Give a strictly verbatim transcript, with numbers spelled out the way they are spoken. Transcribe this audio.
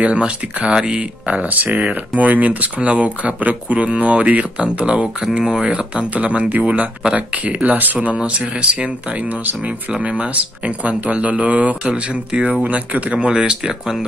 Al masticar y al hacer movimientos con la boca, procuro no abrir tanto la boca ni mover tanto la mandíbula para que la zona no se resienta y no se me inflame más. En cuanto al dolor, solo he sentido una que otra molestia cuando